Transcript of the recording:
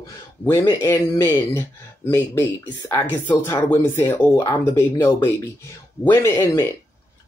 Women and men make babies. I get so tired of women saying, oh, I'm the baby. No, baby. Women and men.